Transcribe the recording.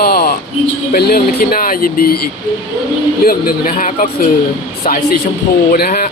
เป็นเรื่องที่น่ายินดีอีก เรื่องหนึ่งนะฮะก็คือสายสีชมพูนะฮะ